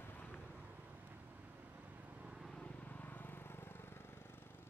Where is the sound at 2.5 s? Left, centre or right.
Left.